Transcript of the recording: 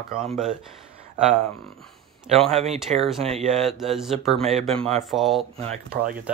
On, but I don't have any tears in it yet. That zipper may have been my fault, and I could probably get that.